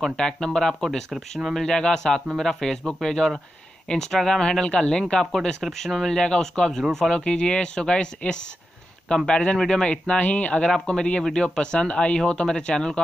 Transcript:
Contact number आपको description में मिल जाएगा। साथ में मेरा फेसबुक पेज और इंस्टाग्राम हैंडल का लिंक आपको डिस्क्रिप्शन में मिल जाएगा, उसको आप ज़रूर फॉलो कीजिए। सो गाइस, इस कंपैरिजन वीडियो में इतना ही। अगर आपको मेरी ये वीडियो पसंद आई हो तो मेरे चैनल को